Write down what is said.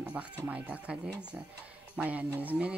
Вақте майда кардед, майонез.